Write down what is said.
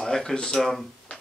Because